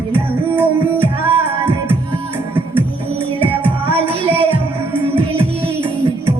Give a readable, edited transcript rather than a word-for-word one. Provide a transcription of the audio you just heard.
വിളങ്ങും യാ നബി, നീലവാനിലെ അമ്പിളി.